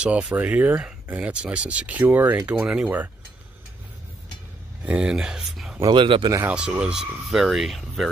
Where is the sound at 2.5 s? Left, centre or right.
Centre.